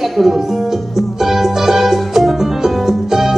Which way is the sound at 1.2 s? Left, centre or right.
Centre.